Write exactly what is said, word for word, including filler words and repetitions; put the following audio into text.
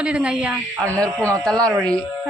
சொல்லிடுங்க ஐயா. நெருப்புணம் தெள்ளார் வழி.